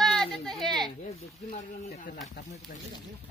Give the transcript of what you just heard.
हे.